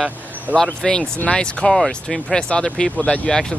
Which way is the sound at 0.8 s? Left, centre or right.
Centre.